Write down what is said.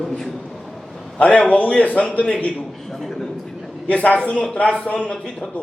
અરે વહુએ સંતને કીધું કે સાસુનો ત્રાસ સહન નથી થતો.